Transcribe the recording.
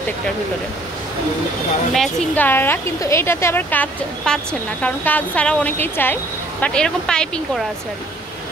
প্রত্যেকটার ভিতরে ম্যাচিং গারারা, কিন্তু এটাতে আবার কাজ পাচ্ছেন না, কারণ কাজ ছাড়া অনেকেই চায়, বাট এরকম পাইপিং করা আছে আর কি।